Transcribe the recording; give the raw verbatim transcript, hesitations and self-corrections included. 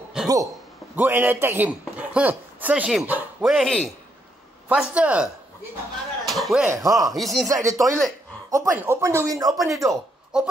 Go. Go and attack him. Huh. Search him. Where he? Faster. Where? Huh? He's inside the toilet. Open, open the window, open the door. Open.